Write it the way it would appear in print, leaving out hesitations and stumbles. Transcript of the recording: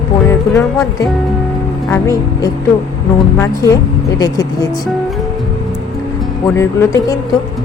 পনিরগুলোর মধ্যে আমি একটু নুন মাখিয়ে রেখে দিয়েছি। পনিরগুলোতে কিন্তু